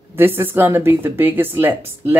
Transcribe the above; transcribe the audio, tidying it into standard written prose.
This is going to be the biggest